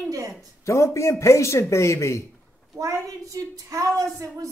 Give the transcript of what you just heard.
It. Don't be impatient, baby. Why didn't you tell us it was